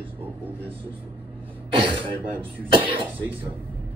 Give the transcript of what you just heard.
Over his sister. Everybody was too scared to say something.